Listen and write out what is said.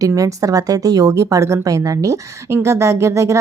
Minutes తర్వాత అయితే యోగి పడుకుని పోయిందండి. ఇంకా దగ్గర దగ్గర.